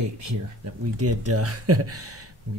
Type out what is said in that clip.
Here that we did. We